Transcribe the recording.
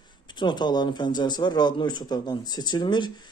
Bütün otaqların pəncərəsi var. Radno 3 otaqdan seçilmir.